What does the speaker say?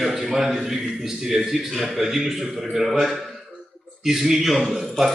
Оптимальный двигательный стереотип с необходимостью формировать измененное.